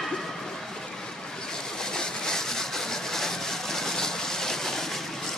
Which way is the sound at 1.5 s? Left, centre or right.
Left.